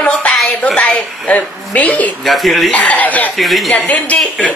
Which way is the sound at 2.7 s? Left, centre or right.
Centre.